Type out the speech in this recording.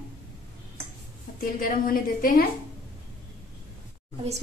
अब तेल गरम होने देते हैं। अब इसमें।